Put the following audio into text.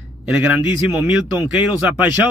El grandísimo Milton Queiroz Apachao.